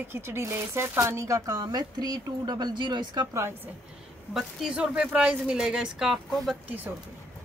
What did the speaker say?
खिचड़ी less है, तानी का काम है। 3200 इसका प्राइस है। 3200 रुपये प्राइस मिलेगा इसका आपको, 3200 रुपये।